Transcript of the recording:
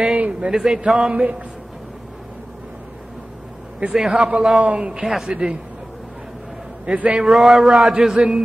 James, man. This ain't Tom Mix. This ain't Hopalong Cassidy. This ain't Roy Rogers and